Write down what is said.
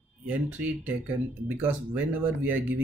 Entry taken, because whenever we are giving